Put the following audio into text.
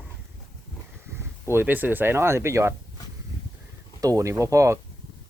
ปู่ไปซื้อใส่เนาะสิไปหยอด ตู้นี่บ่พอ